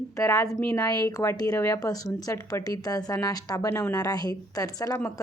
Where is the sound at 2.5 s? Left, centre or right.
Left.